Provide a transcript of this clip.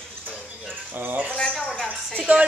Well, I know not to say. To go.